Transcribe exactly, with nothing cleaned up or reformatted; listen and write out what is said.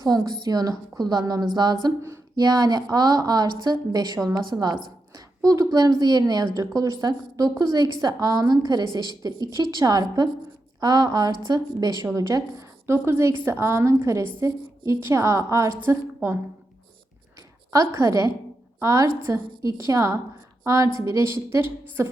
Fonksiyonu kullanmamız lazım. Yani a artı beş olması lazım. Bulduklarımızı yerine yazacak olursak dokuz eksi a'nın karesi eşittir iki çarpı a artı beş olacak. dokuz eksi a'nın karesi iki a artı on. A kare artı iki a artı bir eşittir sıfır.